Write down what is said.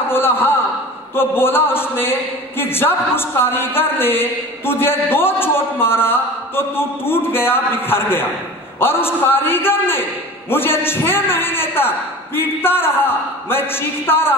बोला हाँ। तो बोला उसने कि जब उस कारीगर ने तुझे दो चोट मारा तो तू टूट गया, बिखर गया। और उस कारीगर ने मुझे 6 महीने तक पीटता रहा, मैं चीखता रहा।